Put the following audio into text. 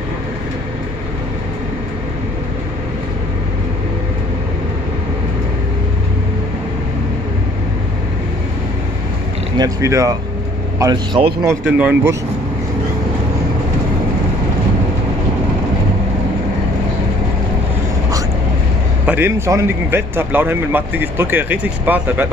Und jetzt wieder alles raus und aus dem neuen Bus. Bei dem sonnigen Wetter, blauen Himmel macht die Brücke richtig Spaß. Da wird